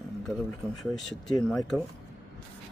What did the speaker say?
نقرب لكم شوي، 60 مايكرو.